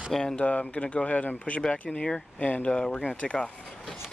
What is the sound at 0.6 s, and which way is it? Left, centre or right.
Speech, left.